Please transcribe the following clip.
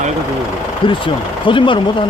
알고 보고. 그렇죠. 거짓말을 못 하는.